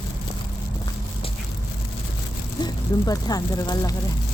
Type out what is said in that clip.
눈밭에 안 들어갈라 그래.